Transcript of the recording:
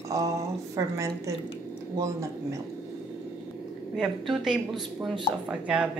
of fermented walnut milk. We have 2 tablespoons of agave.